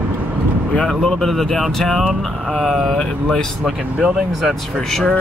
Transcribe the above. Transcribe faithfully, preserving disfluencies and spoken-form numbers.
We got a little bit of the downtown, uh, nice looking buildings, that's for sure.